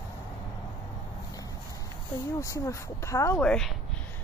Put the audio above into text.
But you don't see my full power.